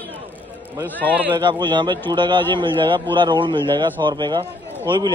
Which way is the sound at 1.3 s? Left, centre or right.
Centre.